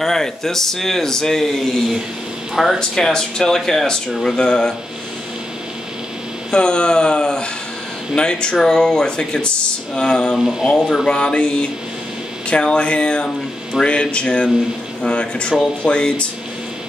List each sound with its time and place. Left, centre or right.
0.0 s speech: centre
2.5 s speech: centre
2.8 s speech: centre
6.5 s speech: left